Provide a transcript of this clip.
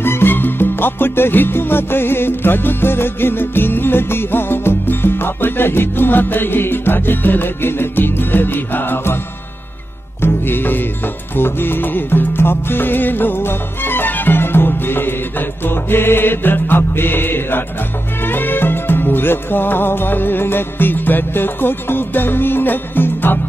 අපට හිතුමතේ රජ කරගෙන ඉන්න දිහාවක්. අපට හිතුමතේ රජ කරගෙන ඉන්න දිහාවක්. කොහේද කොහේද අපේ ලොවක්? කොහේද කොහේද අපේ රටක්? මුරකාවල් නැති වැටකොටු බැමි නැති.